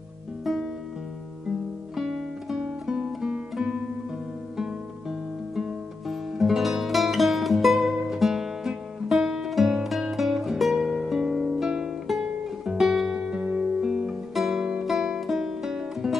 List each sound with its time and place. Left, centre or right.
2.0 s music: centre
2.6 s guitar: centre
6.0 s music: centre
13.1 s music: centre